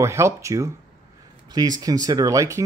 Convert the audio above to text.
Helped you, please consider liking.